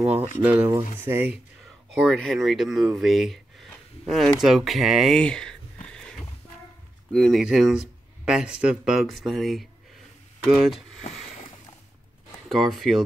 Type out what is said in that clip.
Don't know what to say. Horrid Henry the movie. It's okay. Looney Tunes Best of Bugs Bunny. Good. Garfield.